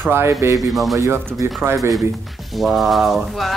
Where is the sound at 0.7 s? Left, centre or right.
Centre.